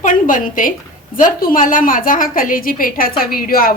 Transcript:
पण बनते. जर तुम्हाला माझा हा कलेजी पेठाचा व्हिडिओ